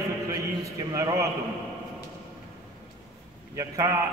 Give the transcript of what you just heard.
Українським народом, яка